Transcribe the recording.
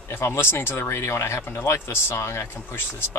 If I'm listening to the radio and I happen to like this song, I can push this button.